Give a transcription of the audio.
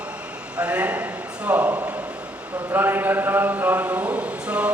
અને 6. તો 3 1 3, 3 2 6.